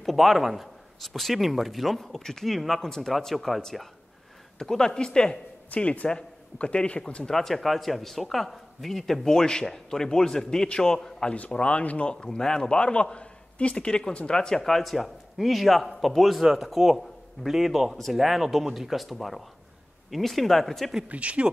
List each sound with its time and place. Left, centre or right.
0.0 s a man's voice: centre
4.6 s a man's voice: centre
5.7 s speech: left
7.2 s a man's voice: centre
11.3 s speech: left
12.1 s a man's voice: centre
21.1 s speech: right